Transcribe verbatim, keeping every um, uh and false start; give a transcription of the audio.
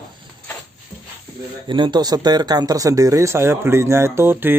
Ini untuk setir Canter sendiri saya belinya itu di